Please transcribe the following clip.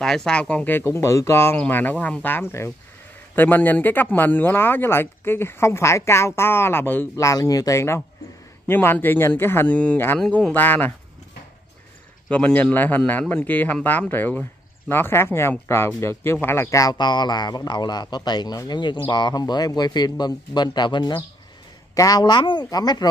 Tại sao con kia cũng bự con mà nó có 28 triệu? Thì mình nhìn cái cấp mình của nó với lại cái không phải cao to là bự là nhiều tiền đâu. Nhưng mà anh chị nhìn cái hình ảnh của người ta nè, rồi mình nhìn lại hình ảnh bên kia 28 triệu, nó khác nhau một trời một vực, chứ không phải là cao to là bắt đầu là có tiền đâu. Giống như con bò hôm bữa em quay phim bên Trà Vinh đó, cao lắm, cả mét.